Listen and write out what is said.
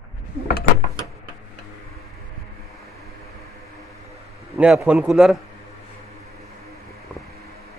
Ia phone cooler.